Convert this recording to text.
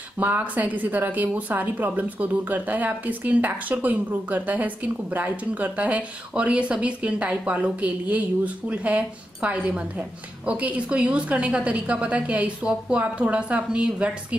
Marks हैं किसी तरह के, वो सारी प्रॉब्लम्स को दूर करता है, आपकी स्किन टेक्सचर को इंप्रूव करता है, स्किन को ब्राइटन करता है और ये सभी स्किन टाइप वालों के लिए यूजफुल है, फायदेमंद है। ओके, इसको यूज करने का तरीका पता क्या है, इस सोप को आप थोड़ा सा अपनी वेट स्किन